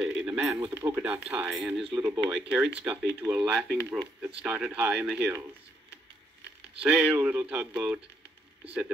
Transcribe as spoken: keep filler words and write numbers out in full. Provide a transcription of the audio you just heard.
The man with the polka dot tie and his little boy carried Scuffy to a laughing brook that started high in the hills. "Sail, little tugboat," said the